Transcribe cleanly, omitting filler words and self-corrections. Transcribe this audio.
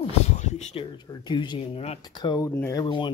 These stairs are doozy and they're not the code, and everyone.